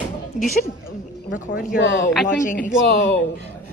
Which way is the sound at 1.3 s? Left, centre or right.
Left.